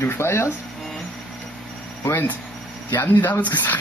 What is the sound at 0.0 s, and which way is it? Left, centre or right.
Speech, left.